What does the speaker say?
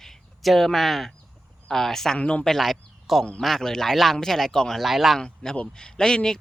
เจอมา สั่งนมไปหลายกล่องมากเลยหลายลังไม่ใช่หลายกล่องอะหลายลังนะผมแล้วทีนี้